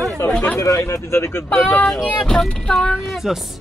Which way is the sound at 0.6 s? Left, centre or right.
Left.